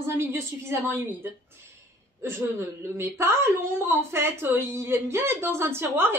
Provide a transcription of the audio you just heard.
Dans un milieu suffisamment humide. Je ne le mets pas à l'ombre en fait, il aime bien être dans un tiroir.